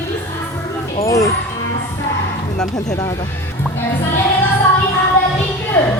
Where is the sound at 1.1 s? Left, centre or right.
Left.